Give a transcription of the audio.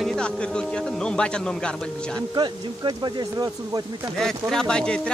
تہٕ اَتھ کٔرۍتو کینٛہہ تہٕ نوٚم بَچَن نوٚم گَرٕ وٲلۍ بِچارٕ۔ یِم کٔژِ بجے ٲسۍ رٲژ سُنٛد وٲتمٕتۍ؟ ہے، 3 بجے، 3۔